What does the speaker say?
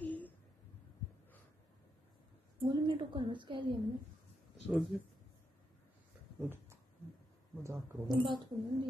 1 minute converse कह दिया मैंने। सोची मजाक करो। मैं बात करूंगी।